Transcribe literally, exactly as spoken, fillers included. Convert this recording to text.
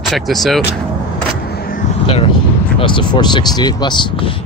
Check this out. That's the four sixty-eight bus.